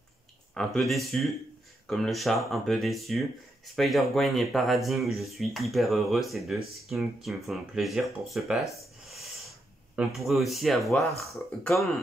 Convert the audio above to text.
Un peu déçu, comme le chat, un peu déçu. Spider-Gwen et Paradigm, je suis hyper heureux, ces deux skins qui me font plaisir pour ce pass. On pourrait aussi avoir, comme